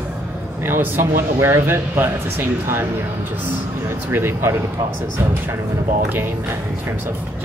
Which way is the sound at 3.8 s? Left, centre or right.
Right.